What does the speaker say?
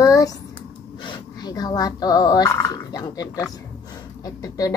Hai gawatos si Ujang teh tos eta teu.